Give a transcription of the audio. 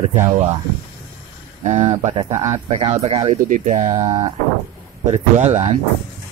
Jawa. Pada saat PKL-PKL itu tidak berjualan,